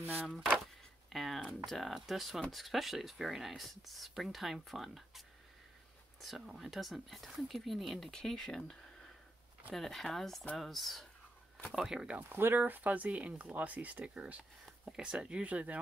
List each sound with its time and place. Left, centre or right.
1.1 s speech: centre
6.4 s speech: centre
11.7 s speech: centre
12.2 s speech: right
12.5 s speech: right